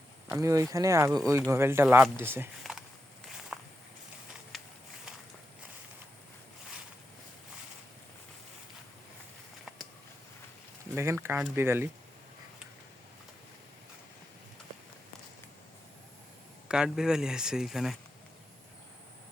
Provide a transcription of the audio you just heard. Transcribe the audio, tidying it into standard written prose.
আমি ওইখানে আর ওই ঘোড়ালটা লাভ দিছে। দেখেন কাঠ বিড়ালি, কাঠ বিড়ালি আছে এইখানে।